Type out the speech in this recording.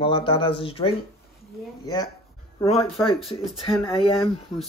While our dad has his drink. Yeah. Yeah. Right, folks, it is 10 a.m. We're